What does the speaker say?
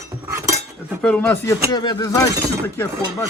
А тепер у нас є три види зайчиків таких, о, бачите.